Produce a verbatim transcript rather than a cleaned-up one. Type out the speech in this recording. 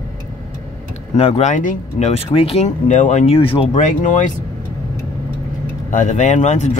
No grinding, no squeaking, no unusual brake noise. Uh, the van runs and